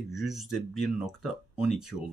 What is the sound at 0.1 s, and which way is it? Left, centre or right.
Speech, centre.